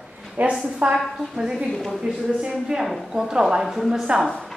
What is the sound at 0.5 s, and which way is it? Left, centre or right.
Speech, right.